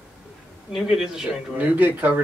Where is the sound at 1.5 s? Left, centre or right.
Right.